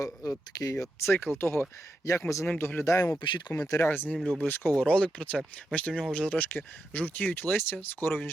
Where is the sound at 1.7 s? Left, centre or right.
Left.